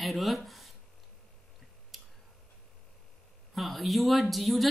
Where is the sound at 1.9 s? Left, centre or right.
Centre.